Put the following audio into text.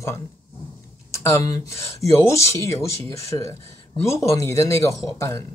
况。尤其是如果你的那个伙伴。